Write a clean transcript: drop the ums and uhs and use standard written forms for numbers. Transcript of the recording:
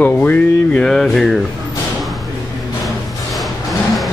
What we've got here.